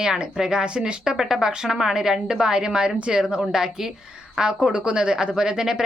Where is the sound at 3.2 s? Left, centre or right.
Centre.